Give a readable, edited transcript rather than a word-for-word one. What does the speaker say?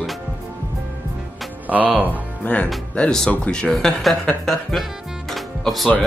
Oh, man, that is so cliche. I'm sorry.